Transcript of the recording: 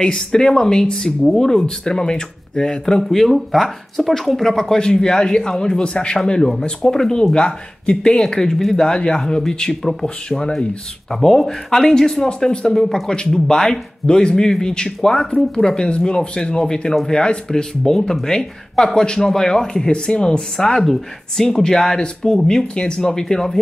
É extremamente seguro, extremamente tranquilo, tá? Você pode comprar pacote de viagem aonde você achar melhor, mas compra de um lugar que tenha credibilidade e a Hubit proporciona isso, tá bom? Além disso, nós temos também o pacote Dubai 2024 por apenas R$ 1.999, preço bom também. Pacote Nova York, recém-lançado, 5 diárias por R$ 1.599.